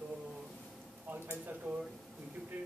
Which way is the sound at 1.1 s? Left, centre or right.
Right.